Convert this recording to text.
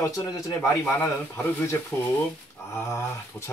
어쩌네 저쩌네 말이 많아는 바로 그 제품.